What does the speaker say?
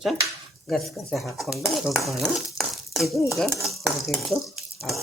ಗಸಗಸೆ ಹಾಕ್ಕೊಂಡು ರುಬ್ಬೋಣ. ಇದು ಈಗ ಹುರಿದಿದ್ದು.